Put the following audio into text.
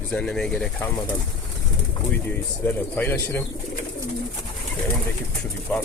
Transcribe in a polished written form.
Düzenlemeye gerek kalmadan bu videoyu sizlerle paylaşırım. Şu elimdeki kuşu bir.